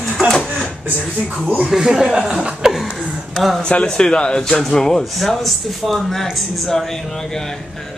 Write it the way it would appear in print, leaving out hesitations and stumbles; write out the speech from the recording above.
Is everything cool? Tell us who that gentleman was. That was Stefan Max. He's our A&R guy at